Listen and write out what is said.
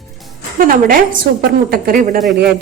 അപ്പോൾ നമ്മുടെ സൂപ്പർ മുട്ടക്കറി ഇവിടെ റെഡി ആയിട്ട്.